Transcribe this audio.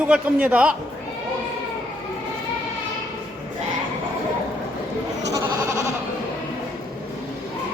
갈 겁니다.